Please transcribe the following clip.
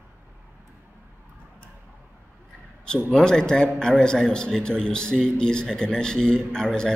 So once I type RSI oscillator, you see this Heikin Ashi RSI